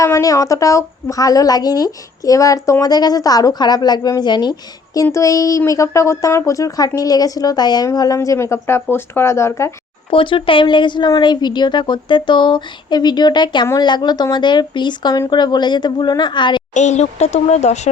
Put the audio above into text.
মানে অতটাও ভালো লাগেনি। এবার তোমাদের কাছে তো আরও খারাপ লাগবে আমি জানি, কিন্তু এই মেকআপটা করতে আমার প্রচুর খাটনি লেগেছিলো, তাই আমি ভাবলাম যে মেকআপটা পোস্ট করা দরকার। প্রচুর টাইম লেগেছিলো আমার এই ভিডিওটা করতে। তো এই ভিডিওটা কেমন লাগলো তোমাদের প্লিজ কমেন্ট করে বলে যেতে ভুলো না। আর এই লুকটা তোমরা দশের